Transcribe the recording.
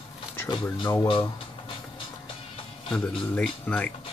Trevor Noah, another late night.